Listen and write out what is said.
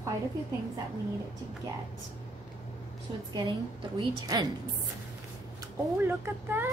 Quite a few things that we needed to get. So it's getting 3 tens. Oh, look at that.